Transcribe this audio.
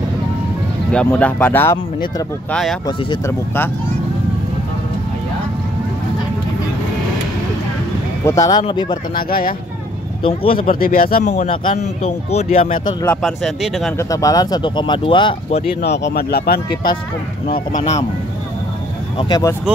Nggak mudah padam. Ini terbuka ya, posisi terbuka. Putaran lebih bertenaga ya. Tungku seperti biasa menggunakan tungku diameter 8 cm dengan ketebalan 1,2, bodi 0,8, kipas 0,6. Oke bosku.